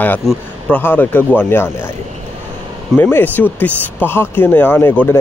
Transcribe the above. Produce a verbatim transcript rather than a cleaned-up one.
අයත් ප්‍රහාරක ගුවන් යානයයි. මෙම එස් යු තිස් පහ කියන යානය ගොඩ.